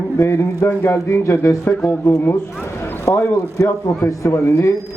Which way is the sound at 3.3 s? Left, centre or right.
Left.